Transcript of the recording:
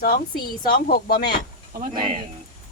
2426บ่แม่ แม่น